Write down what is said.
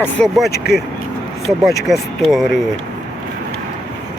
А собачки, собачка 100 гривень.